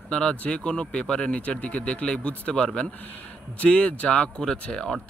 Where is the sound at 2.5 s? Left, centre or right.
Left.